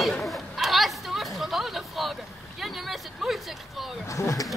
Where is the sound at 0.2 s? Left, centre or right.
Centre.